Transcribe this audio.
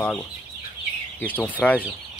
Água. Questão frágil.